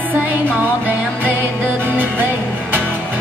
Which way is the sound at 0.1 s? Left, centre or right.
Right.